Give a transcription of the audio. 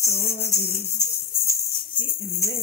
Story. Getting ready.